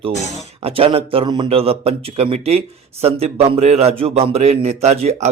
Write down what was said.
Achanak Tarun ಮಂಡಳದ punch committee Sandeep Bhamre, Raju Bhamre, Netaji.